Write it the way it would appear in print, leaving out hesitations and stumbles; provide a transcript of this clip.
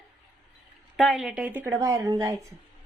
Toilet आहे तिकडं, बाहेरून जायचं.